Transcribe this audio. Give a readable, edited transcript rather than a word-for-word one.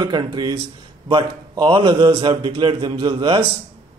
Countries, but all others have declared themselves as